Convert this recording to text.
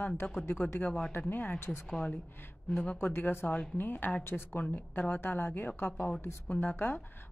అంతా కొద్ది కొద్దిగా వాటర్ని యాడ్ చేసుకోవాలి. ముందుగా కొద్దిగా సాల్ట్ని యాడ్ చేసుకోండి. తర్వాత అలాగే ఒక పావు టీ స్పూన్ దాకా